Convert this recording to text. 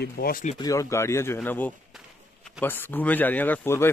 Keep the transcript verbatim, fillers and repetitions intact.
ये बहुत स्लिपरी और गाड़ियाँ जो है ना वो बस घूमे जा रही हैं। अगर फोर बाई।